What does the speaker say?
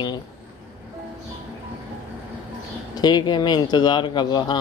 ठीक है, मैं इंतज़ार कर रहा।